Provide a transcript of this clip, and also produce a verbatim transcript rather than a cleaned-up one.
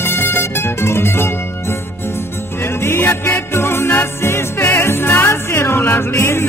El día que tú naciste, nacieron las lindas.